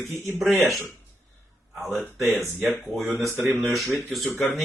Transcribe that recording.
І брешуть. Але те, з якою нестримною швидкістю Корній.